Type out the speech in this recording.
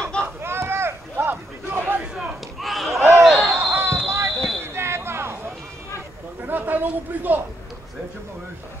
Пената е много близо!